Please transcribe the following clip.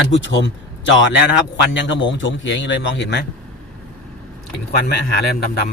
ท่านผู้ชมจอดแล้วนะครับ ควันยังขโมงโฉงเฉงอยู่เลยมองเห็นไหม เห็นควันไหมหาอะไรดำๆ